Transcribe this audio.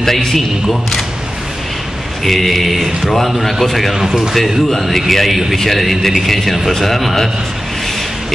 65, probando una cosa que a lo mejor ustedes dudan de que hay oficiales de inteligencia en las Fuerzas Armadas.